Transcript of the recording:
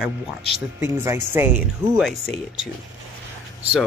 I watch the things I say and who I say it to. So.